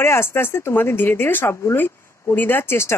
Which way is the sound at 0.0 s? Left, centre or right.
Left.